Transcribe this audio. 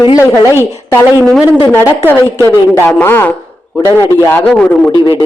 பிள்ளைகளை தலை நிமிர்ந்து நடக்க வைக்க வேண்டாமா? உடனடியாக ஒரு முடிவெடு.